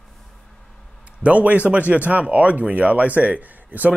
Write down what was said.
Don't waste so much of your time arguing, y'all. Like I said, so